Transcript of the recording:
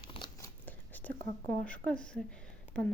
Ось така кошка з.